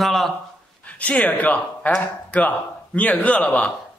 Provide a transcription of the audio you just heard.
餐了。谢谢哥。哎，哥，你也饿了吧？